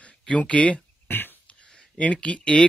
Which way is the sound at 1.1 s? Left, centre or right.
Left.